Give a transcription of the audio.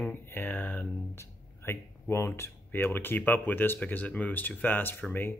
And I won't be able to keep up with this because it moves too fast for me.